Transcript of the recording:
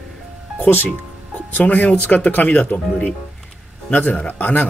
古紙、その辺を使った紙だと無理。なぜなら穴が